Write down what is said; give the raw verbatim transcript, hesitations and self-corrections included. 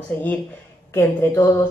Conseguir que entre todos.